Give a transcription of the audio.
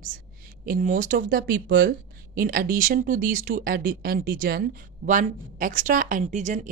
In most of the people, in addition to these two antigen, one extra antigen